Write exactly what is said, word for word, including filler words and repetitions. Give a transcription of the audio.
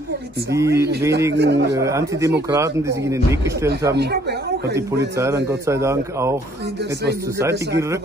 Die wenigen äh, Antidemokraten, die sich in den Weg gestellt haben, hat die Polizei dann Gott sei Dank auch etwas zur Seite gerückt.